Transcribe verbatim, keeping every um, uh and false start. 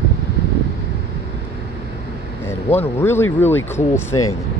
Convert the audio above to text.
And one really, really cool thing.